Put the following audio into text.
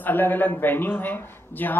अलग अलग वेन्यू हैं जहां।